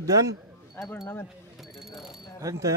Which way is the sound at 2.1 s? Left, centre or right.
Left.